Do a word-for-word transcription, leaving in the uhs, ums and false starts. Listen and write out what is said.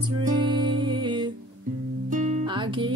Real. I give.